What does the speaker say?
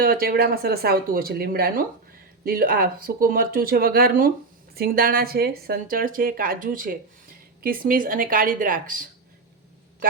ચેવડામાં સરસ આવતું હોય છે લીમડાનું. લીલો આ સૂકું મરચું છે વઘારનું, સિંગદાણા છે, સંચળ છે, કાજુ છે, કિસમિસ અને કાળી દ્રાક્ષ.